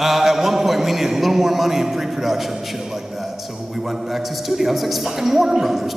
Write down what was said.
At one point, we needed a little more money in pre-production and shit like that. So we went back to the studio. I was like, it's fucking Warner Brothers.